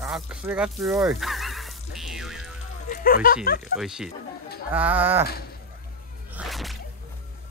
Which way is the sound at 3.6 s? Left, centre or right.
Centre.